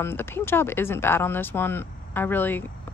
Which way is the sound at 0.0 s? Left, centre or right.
Centre.